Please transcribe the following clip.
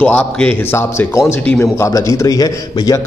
तो आपके हिसाब से कौन सी टीम ये मुकाबला जीत रही है भैया?